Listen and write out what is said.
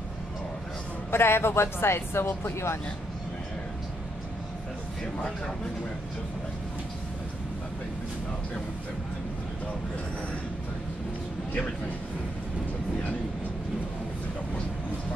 But I have a website, so we'll put you on there. Man, yeah, my company went just like, I paid $50 I went 17 $50 I tax everything. But see, I didn't, I don't think I want.